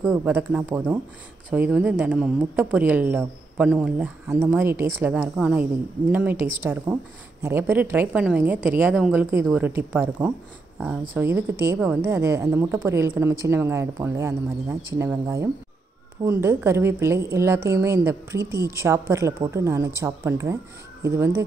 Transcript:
வதக்குனா போதும். ஸோ இது வந்து இந்த நம்ம முட்டை பொரியலில் பண்ணுவோம்ல, அந்த மாதிரி டேஸ்ட்டில் தான் இருக்கும். ஆனால் இது இன்னுமே டேஸ்ட்டாக இருக்கும். நிறைய பேர் ட்ரை பண்ணுவீங்க, தெரியாதவங்களுக்கு இது ஒரு டிப்பாக இருக்கும். ஸோ இதுக்கு தேவை வந்து அது அந்த முட்டை பொரியலுக்கு நம்ம சின்ன வெங்காயம் எடுப்போம் இல்லையா, அந்த மாதிரி தான் சின்ன வெங்காயம், பூண்டு, கருவேப்பிலை எல்லாத்தையுமே இந்த பிரீத்தி சாப்பரில் போட்டு நான் சாப் பண்ணுறேன். இது வந்து